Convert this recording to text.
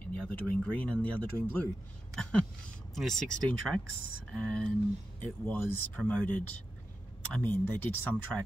And the other doing green and the other doing blue. There's 16 tracks, and it was promoted. I mean, they did some tracks.